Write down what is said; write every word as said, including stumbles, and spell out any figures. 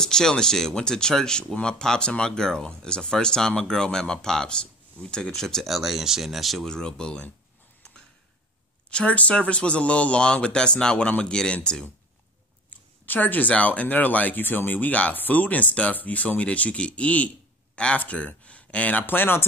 Chill and shit. Went to church with my pops and my girl. It's the first time my girl met my pops. We took a trip to L A and shit, and that shit was real bullin'. Church service was a little long, but that's not what I'm gonna get into. Church is out, and they're like, you feel me, we got food and stuff, you feel me, that you could eat after. And I plan on